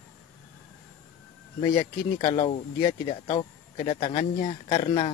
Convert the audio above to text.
Meyakini kalau dia tidak tahu kedatangannya karena.